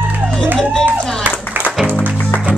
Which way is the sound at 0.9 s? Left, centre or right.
Right.